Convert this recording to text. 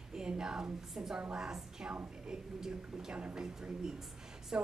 In since our last count. We count every 3 weeks. So.